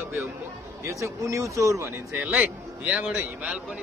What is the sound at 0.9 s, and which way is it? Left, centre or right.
Speech, right.